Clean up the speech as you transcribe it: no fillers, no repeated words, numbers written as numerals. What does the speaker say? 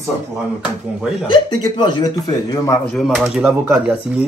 Ça pourra envoyer là. T'inquiète pas, je vais tout faire. Je vais m'arranger. L'avocat a signé.